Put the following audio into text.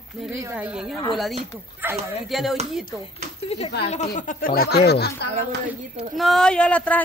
Negrita, ahí en el voladito. Ahí tiene hoyito. ¿Y para qué? ¿Para qué vos? No, yo la traje.